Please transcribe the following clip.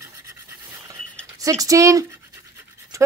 16.